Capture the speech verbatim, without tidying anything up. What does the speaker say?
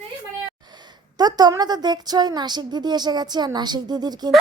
তো তোমরা তো দেখছোই নাসিক দিদি এসে গেছে, আর নাসিক দিদির কিন্তু।